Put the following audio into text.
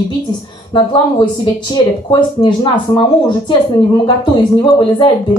Ебитесь, надламываю себе череп, кость нежна, самому уже тесно невмоготу, из него вылезает.